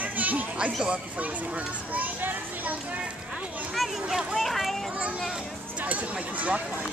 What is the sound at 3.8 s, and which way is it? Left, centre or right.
Speech, centre.